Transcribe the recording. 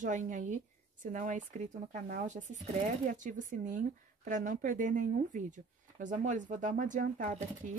Joinha aí, se não é inscrito no canal, já se inscreve e ativa o sininho para não perder nenhum vídeo. Meus amores, vou dar uma adiantada aqui.